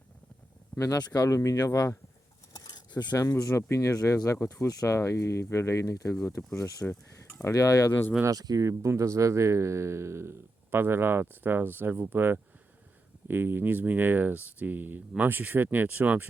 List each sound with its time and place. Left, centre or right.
0.8 s speech: left
1.4 s speech: left
2.5 s cutlery: left
3.2 s speech: left
6.8 s a sound: left
7.4 s speech: left
8.2 s speech: right